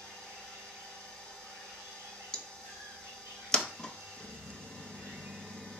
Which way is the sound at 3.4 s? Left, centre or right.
Centre.